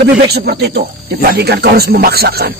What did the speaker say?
Lebih baik seperti itu dibandingkan kau harus memaksakan.